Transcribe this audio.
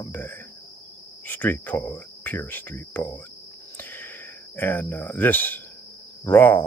Bay, street poet, pure street poet. And this raw